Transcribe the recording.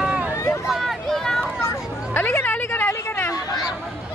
Halika na, halika na, halika na.